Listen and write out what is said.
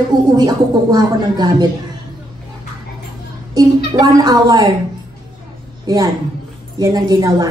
Uuwi ako, kukuha ko ng gamit. In 1 hour. Yan. Yan ang ginawa.